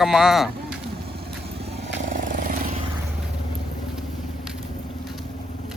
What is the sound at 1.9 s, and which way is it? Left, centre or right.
Vehicle, right.